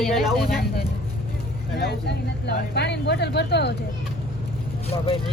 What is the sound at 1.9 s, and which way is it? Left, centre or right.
Speech, left.